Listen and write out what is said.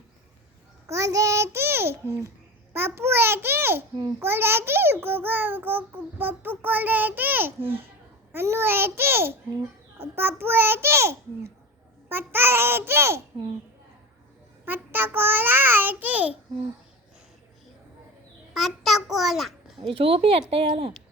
కోలేటి పప్పు ఏటి కోలేటి పప్పు కోలేటి అన్ను ఏటి పప్పు ఏటి పత్తలేటి పత్త కోల ఏటి పత్త కోల. చూపి ఎట్టేయాలా?